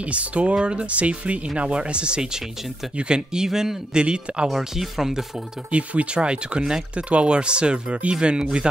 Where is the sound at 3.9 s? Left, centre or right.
Right.